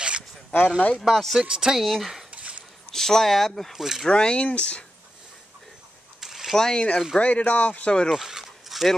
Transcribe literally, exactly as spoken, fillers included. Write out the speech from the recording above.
At an eight by sixteen slab with drains, plain, uh, graded off so it'll it'll.